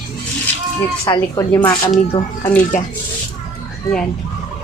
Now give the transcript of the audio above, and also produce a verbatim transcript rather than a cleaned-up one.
Dito sa likod niya mga kamigo, kamiga. Ayan.